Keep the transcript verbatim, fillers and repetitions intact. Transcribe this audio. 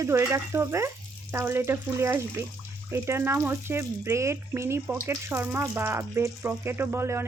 ধরে রাখতে হবে, তাহলে এটা ফুলে আসবে। এটার নাম হচ্ছে bread mini pocket Sharma বা ব্রেড পকেটও বলে অনেক।